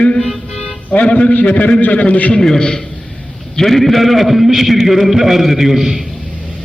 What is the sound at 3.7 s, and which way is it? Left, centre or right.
A man's voice, centre.